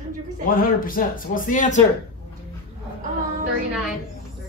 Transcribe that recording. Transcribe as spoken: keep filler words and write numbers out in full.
one hundred percent. So what's the answer? Um, thirty-nine.